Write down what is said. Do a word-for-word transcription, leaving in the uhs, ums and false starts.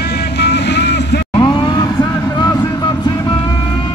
Konsentrasi maksimal.